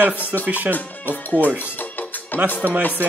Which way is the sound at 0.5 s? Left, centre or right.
Right.